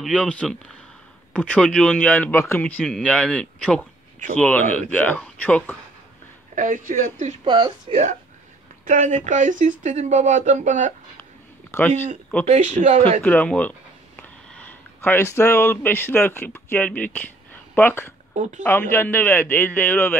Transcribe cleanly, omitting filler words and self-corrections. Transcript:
Biliyor musun? Bu çocuğun yani bakım için yani çok zorlanıyoruz ya. Çok. Her şey ateş pahası ya. Bir tane kayısı istedim baba, adam bana Kaç? 5 lira verdi. 40 gram oğlum. Kayısılar oğlum 5 lira gelmiyor ki. Bak 30 amcan ne verdi? 50 euro verdi.